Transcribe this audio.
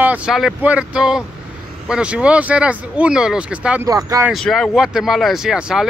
Sale puerto. Bueno, si vos eras uno de los que estando acá en Ciudad de Guatemala decía sale